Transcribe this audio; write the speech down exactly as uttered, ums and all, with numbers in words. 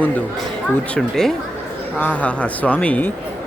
ముందు కూర్చుంటే ఆహాహా స్వామి.